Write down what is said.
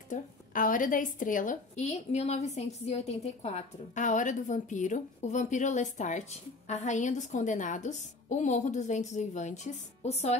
A Hora da Estrela e 1984, A Hora do Vampiro, O Vampiro Lestat, A Rainha dos Condenados, O Morro dos Ventos Uivantes, O Sol é